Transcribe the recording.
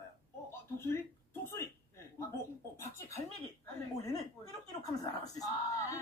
독수리? 독수리. 네. 박쥐, 갈매기. 얘는 끼룩끼룩 하면서 날아갈 수 있어요.